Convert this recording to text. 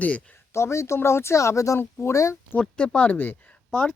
তবেই তোমরা হচ্ছে আবেদন করতে পারবে।